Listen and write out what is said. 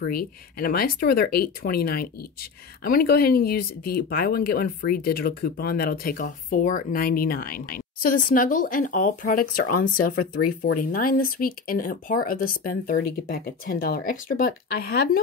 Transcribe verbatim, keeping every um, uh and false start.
Free, and at my store they're eight twenty-nine each. I'm gonna go ahead and use the buy one get one free digital coupon that'll take off four ninety-nine. So the Snuggle and All products are on sale for three forty-nine this week, and a part of the spend thirty get back a ten dollar extra buck. I have no